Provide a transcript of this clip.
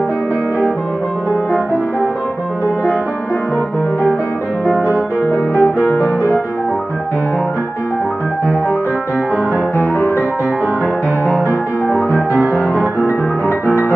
(no speech)